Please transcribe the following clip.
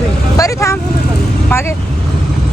परी थांब मागे.